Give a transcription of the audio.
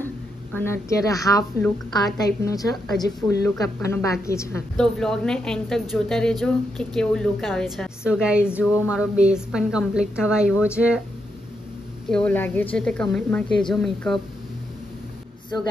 અને અત્યારે half look આ ટાઈપનું છે, હજી ફૂલ લુક આપવાનો બાકી છે. તો વ્લોગને એન્ડ તક જોતા રહેજો કે કેવો લુક આવે છે. સો ગાઈઝ, જુઓ, મારો બેઝ પણ કમ્પ્લીટ થવા આવ્યો છે. કેવો લાગે છે તે કમેન્ટમાં કહેજો મેકઅપ. સો.